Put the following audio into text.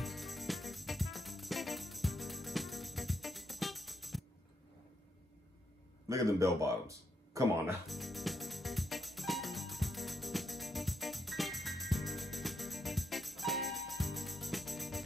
Look at them bell bottoms. Come on now.